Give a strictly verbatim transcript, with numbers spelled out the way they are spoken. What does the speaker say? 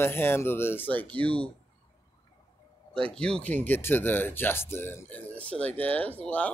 Handle this. Like you, like you can get to the adjuster and, and shit like that. Well, I